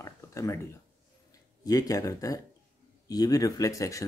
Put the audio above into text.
Part होता है medulla. ये क्या करता है, ये भी रिफ्लेक्स एक्शन।